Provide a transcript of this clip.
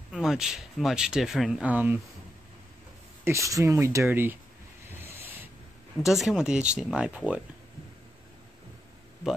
Much, much different. Extremely dirty. It does come with the HDMI port.